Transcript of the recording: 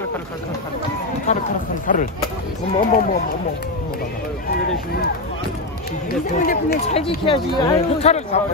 칼을. 어머, 어머, 어머, 어머, 어머, 이재명 대표님 잘 지켜야지. 아유. 칼을.